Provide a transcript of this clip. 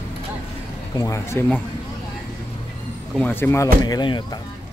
Como decimos a los migueleños, está.